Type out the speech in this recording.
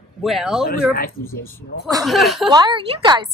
Well, we're... Why are you guys